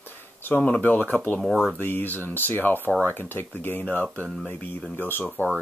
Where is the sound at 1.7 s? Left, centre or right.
Left.